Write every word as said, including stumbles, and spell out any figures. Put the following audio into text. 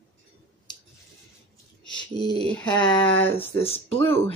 She has this blue.